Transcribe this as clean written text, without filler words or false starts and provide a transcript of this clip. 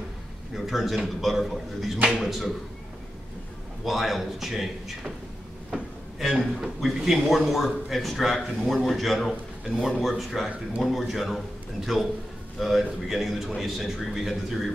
Turns into the butterfly. There are these moments of wild change. And we became more and more abstract and more and more general and more and more abstract and more and more general until at the beginning of the 20th century we had the theory of